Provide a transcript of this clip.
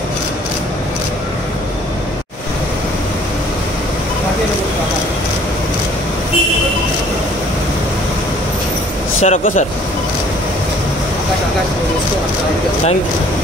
Sir ఒక్కసారి. Thank.